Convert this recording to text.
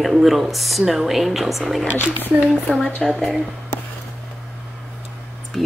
Little snow angels. Oh my gosh, it's snowing so much out there. It's